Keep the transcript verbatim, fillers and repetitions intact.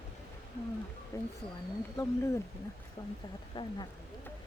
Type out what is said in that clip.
เป็นสวนร่มรื่นนะสวนสาธารณะ